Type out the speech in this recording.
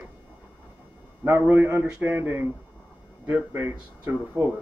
Not really understanding dip baits to the fullest.